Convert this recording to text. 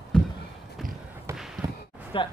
Step.